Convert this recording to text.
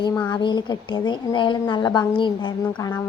ഈ മാവേലി കെട്ടിയത്. എന്തായാലും നല്ല ഭംഗിയുണ്ടായിരുന്നു കാണാൻ.